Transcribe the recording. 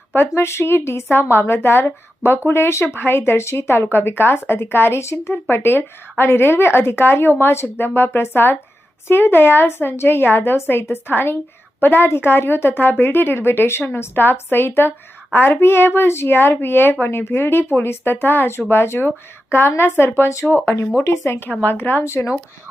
પદ્મશ્રી, ડીસા મામલતદાર બકુલેશભાઈ દરજી, તાલુકા વિકાસ અધિકારી ચિંતન પટેલ અને રેલવે અધિકારીઓમાં જગદંબા પ્રસાદ, શિવદયાલ, સંજય યાદવ સહિત સ્થાનિક પદાધિકારીઓ તથા ભીલડી રેલવે સ્ટેશનનો સ્ટાફ સહિત આરપીએફ, જીઆરપીએફ અને ભીલડી પોલીસ તથા આજુબાજુ ગામના સરપંચો અને મોટી સંખ્યામાં ગ્રામજનો.